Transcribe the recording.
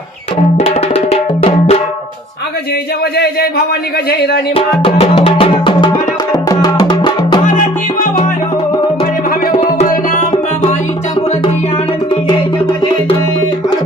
अग जय जय जय जय भवानी ग जय राणी माता भवानी ग गोपालवंता. आरती वायो मरे भावे ओ वर्णा अंबाबाईच्या मूर्ती आनंदी जय जय जय जय.